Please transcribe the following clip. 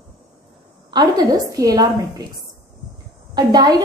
അടുത്തത് scalar matrix. A